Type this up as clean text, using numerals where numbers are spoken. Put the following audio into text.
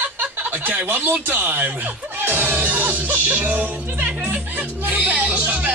Okay, one more time. Does that hurt? A little bit, a little bit.